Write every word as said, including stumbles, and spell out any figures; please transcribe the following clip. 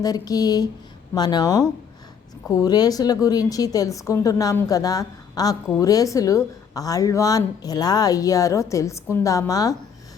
అందరికీ మనం కూరేసుల గురించి తెలుసుకుంటున్నాం కదా. ఆ కూరేసులు ఆళ్వాన్ ఎలా అయ్యారో తెలుసుకుందామా?